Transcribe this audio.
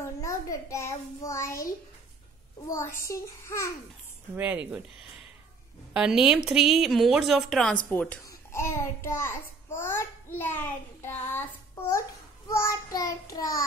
Turn off the tap while washing hands. Very good. Name three modes of transport. Air transport, land transport, water transport.